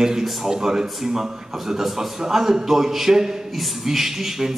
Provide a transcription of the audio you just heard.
Saubere Zimmer. Also das, was für alle Deutsche ist wichtig, wenn